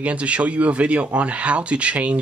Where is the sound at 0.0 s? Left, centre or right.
Right.